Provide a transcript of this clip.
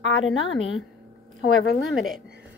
Autonomy, however limited.